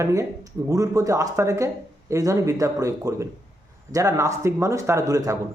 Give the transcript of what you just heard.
নিয়ে গুরুর প্রতি আস্থা রেখে এই ধরনের বিদ্যা প্রয়োগ করবেন। যারা নাস্তিক মানুষ তারা দূরে থাকুন।